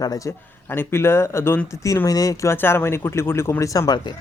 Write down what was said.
काढायचे आणि पिलं 2 ते 3 महिने किंवा 4 महिने कुठली कुठली कोंबडी सांभाळते.